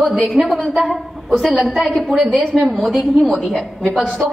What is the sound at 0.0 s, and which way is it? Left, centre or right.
A woman's voice, centre.